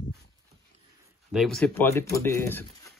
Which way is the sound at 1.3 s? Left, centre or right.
Centre.